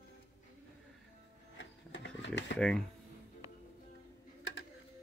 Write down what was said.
That's a good thing.